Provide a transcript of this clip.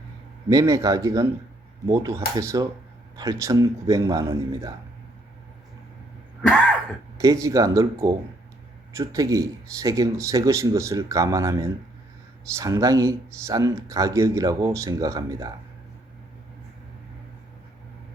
매매 가격은 모두 합해서 8,900만 원입니다. 대지가 넓고 주택이 새 것인 것을 감안하면 상당히 싼 가격이라고 생각합니다.